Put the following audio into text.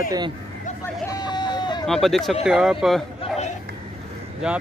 हैं। वहाँ पर देख सकते हो आप, जहाँ।